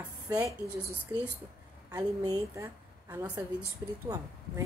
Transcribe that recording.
A fé em Jesus Cristo alimenta a nossa vida espiritual, né?